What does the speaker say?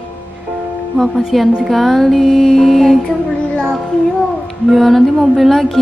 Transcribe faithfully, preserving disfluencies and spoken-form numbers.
Wah, kasihan sekali. Nanti beli lagi yuk. Ya, nanti mau beli lagi.